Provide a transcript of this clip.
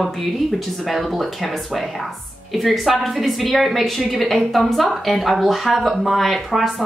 Beauty, which is available at Chemist Warehouse. If you're excited for this video, make sure you give it a thumbs up, and I will have my Priceline